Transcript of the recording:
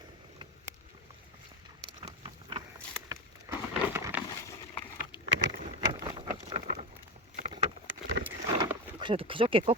그래도 그저께.